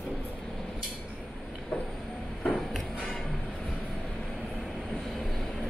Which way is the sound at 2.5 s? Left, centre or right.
Centre.